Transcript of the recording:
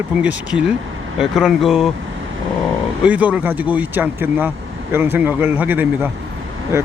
붕괴시킬 그런 의도를 가지고 있지 않겠나 이런 생각을 하게 됩니다.